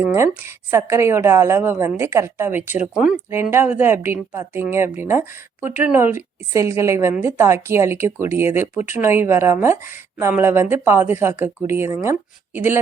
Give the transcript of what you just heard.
சர்க்கரையோட அளவை வந்து கரெக்டாக வச்சுருக்கும். ரெண்டாவது அப்படின்னு பார்த்தீங்க அப்படின்னா புற்றுநோய் செல்களை வந்து தாக்கி அழிக்கக்கூடியது. புற்றுநோய் வராமல் நம்மளை வந்து பாதுகாக்கக்கூடியதுங்க. இதில்.